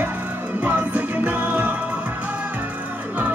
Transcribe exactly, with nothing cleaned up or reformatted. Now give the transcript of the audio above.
Once again now.